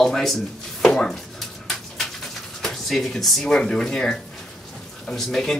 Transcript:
All nice and formed. See if you can see what I'm doing here. I'm just making